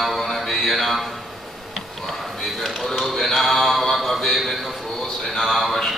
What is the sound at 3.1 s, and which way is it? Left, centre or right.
Mantra, centre.